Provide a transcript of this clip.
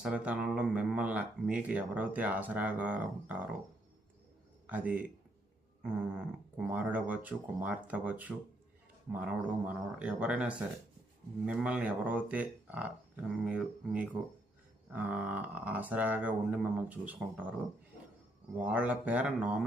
ముసలితనంలో మీకు ఎవరైతే ఆసరాగా ఉంటారో అది కుమారుడు అవ్వచ్చు, కుమార్తె అవ్వచ్చు, మనవడు మనవడు ఎవరైనా సరే, మిమ్మల్ని ఎవరైతే మీరు మీకు ఆసరాగా ఉండి మిమ్మల్ని చూసుకుంటారో వాళ్ళ పేర నామినీ.